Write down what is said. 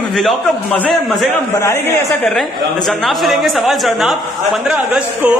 Vlog का मजे मजे का बनाने के लिए ऐसा कर रहे हैं। जरनाब से लेंगे सवाल। जरनाब, 15 अगस्त को।